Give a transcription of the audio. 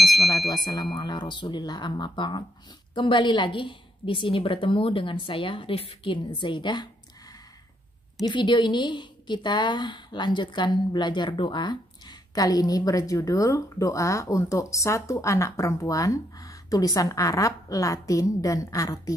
Wassalatu wassalamu ala rasulillah, amma ba'd. Kembali lagi di sini bertemu dengan saya Rifqin Zaidah. Di video ini kita lanjutkan belajar doa. Kali ini berjudul Doa untuk Satu Anak Perempuan, tulisan Arab, Latin, dan arti.